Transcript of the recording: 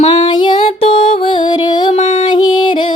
माय तोवर माहेर.